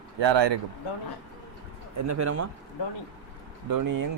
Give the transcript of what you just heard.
யாரா இருக்கும்? என்ன பேரம்மா? டோனி. டோனி. எங்க?